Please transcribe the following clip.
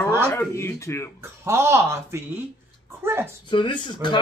Coffee. YouTube. Coffee Crisp. So this is